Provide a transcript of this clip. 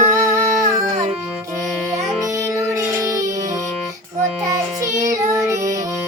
কে আনিল রে, কোথায় ছিল রে?